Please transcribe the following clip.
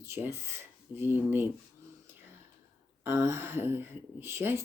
Час війни. А щастя.